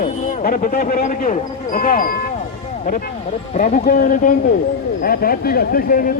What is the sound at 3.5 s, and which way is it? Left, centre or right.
Speech, left.